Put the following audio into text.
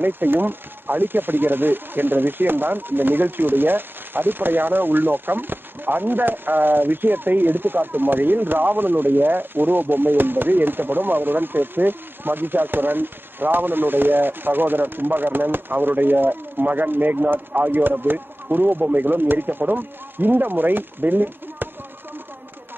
அனைத்தையும் அழிக்கப்படுகிறது என்ற விஷயம்தான் இந்த நிகழ்ச்சியுடைய அடிப்படையான உள்நோக்கம். அந்த விஷயத்தை எடுத்துக்காட்டும் வகையில் ராவணனுடைய உருவ பொம்மை என்பது எரிக்கப்படும். அவருடன் சேர்த்து மகிஷாசுரன், ராவணனுடைய சகோதரர் கும்பகர்ணன், அவருடைய மகன் மேக்நாத் ஆகியோரது உருவ பொம்மைகளும் எரிக்கப்படும். இந்த முறை டெல்லி.